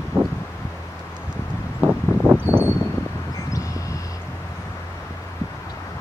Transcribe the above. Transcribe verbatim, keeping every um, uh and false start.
(no speech)